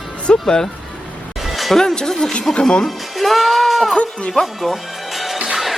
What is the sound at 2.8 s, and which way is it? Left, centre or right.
Speech, centre.